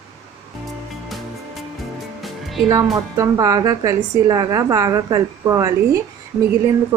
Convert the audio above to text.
ఇలా మొత్తం బాగా కలిసేలాగా బాగా కలుపుకోవాలి. మిగిలింది.